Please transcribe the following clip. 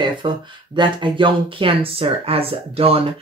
That a young Cancer has done.